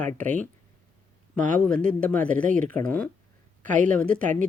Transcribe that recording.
காட்டுறேன். மாவு வந்து இந்த மாதிரி தான் இருக்கணும். கையில் வந்து தண்ணி.